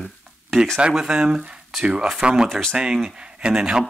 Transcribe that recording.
be excited with them, to affirm what they're saying, and then help